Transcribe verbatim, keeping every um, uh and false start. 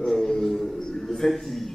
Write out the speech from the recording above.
Euh, le fait qu'il